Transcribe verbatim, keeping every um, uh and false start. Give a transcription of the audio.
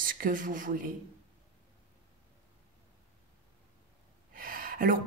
Ce que vous voulez. Alors,